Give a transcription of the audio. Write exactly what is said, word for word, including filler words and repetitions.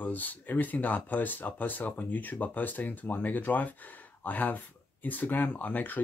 Because everything that I post, I post it up on YouTube, I post it into my Mega Drive. I have Instagram, I make sure